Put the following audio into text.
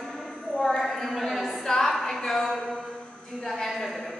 4, and then we're going to stop and go do the end of it.